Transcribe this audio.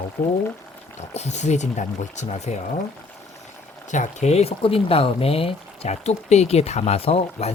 거고 더 구수해진다는 거 잊지 마세요. 자, 계속 끓인 다음에 자, 뚝배기에 담아서.